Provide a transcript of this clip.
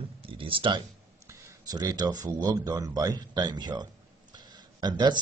It is time. So rate of work done by time here. And that's